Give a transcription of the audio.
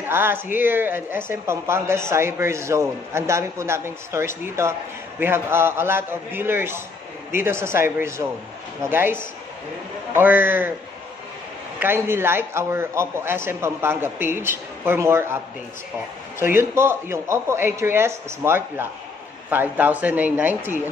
Us here at SM Pampanga Cyber Zone. Ang dami po namin stores dito. We have a lot of dealers dito sa Cyber Zone. No, guys? Or kindly like our Oppo SM Pampanga page for more updates po. So yun po yung Oppo A3s Smart Lock. 5,990.